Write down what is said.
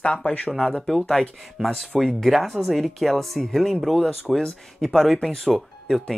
Apaixonada pelo Taiki, mas foi graças a ele que ela se relembrou das coisas e parou e pensou: eu tenho